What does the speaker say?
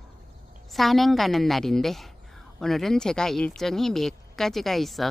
산행 가는 날인데 오늘은 제가 일정이 몇 가지가 있어.